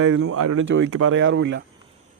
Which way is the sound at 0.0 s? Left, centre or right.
Right.